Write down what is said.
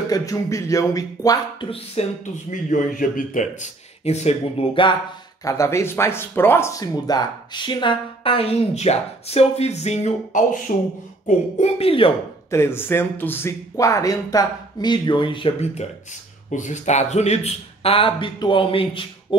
Cerca de 1 bilhão e 400 milhões de habitantes. Em segundo lugar, cada vez mais próximo da China, a Índia, seu vizinho ao sul, com 1 bilhão 340 milhões de habitantes. Os Estados Unidos, habitualmente